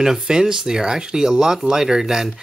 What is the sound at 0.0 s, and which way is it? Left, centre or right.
Speech, centre.